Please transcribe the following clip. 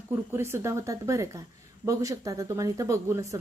कुरकुरीतसुद्धा होतात बरं का. बघू शकता आता तुम्हाला इथं बघूनच.